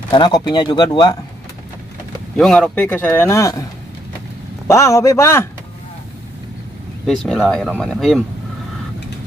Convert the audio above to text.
Karena kopinya juga dua. Yuk ngaropi ke saya. Pak, ngopi, Pak. Bismillahirrahmanirrahim.